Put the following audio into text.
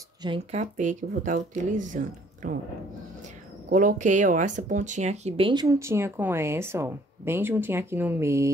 Já encapei que eu vou estar utilizando. Pronto. Coloquei, ó, essa pontinha aqui bem juntinha com essa, ó. Bem juntinha aqui no meio.